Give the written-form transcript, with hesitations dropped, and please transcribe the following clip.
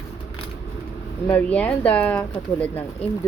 Merienda, katulad ng.